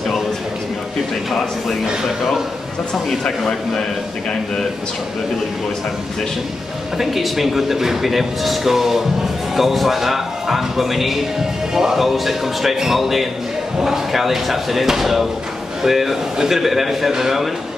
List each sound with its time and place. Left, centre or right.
3.3 s a man's voice: centre
7.0 s speech: centre